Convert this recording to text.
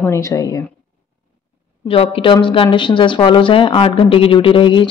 होनी चाहिए। जॉब की terms and conditions as follows हैं। 8 घंटे की ड्यूटी रहेगी।